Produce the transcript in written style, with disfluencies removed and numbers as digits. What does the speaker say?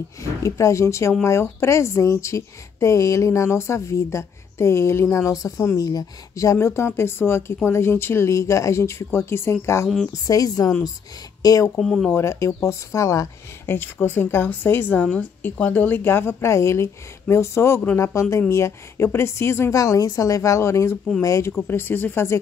E pra gente é o maior presente ter ele na nossa vida, ter ele na nossa família. Jamilton é uma pessoa que quando a gente liga, a gente ficou aqui sem carro 6 anos. Eu, como nora, eu posso falar. A gente ficou sem carro 6 anos e quando eu ligava para ele, meu sogro, na pandemia, eu preciso em Valença levar Lorenzo pro médico, eu preciso ir fazer